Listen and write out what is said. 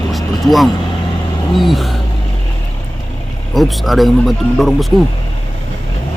Terus berjuang. Wih. Ups, ada yang membantu mendorong bosku.